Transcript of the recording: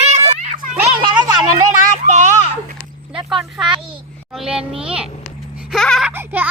นี่ฉันก็จ่ายเงินด้วยนะแก แล้วก่อนค่ะ โรงเรียนนี้ เธอ